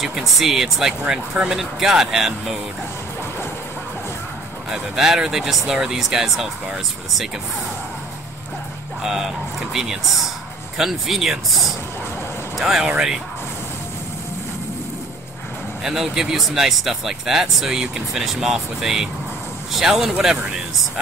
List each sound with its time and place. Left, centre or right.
0.0 s speech: centre
4.6 s speech: centre
9.0 s speech: centre
15.8 s speech: centre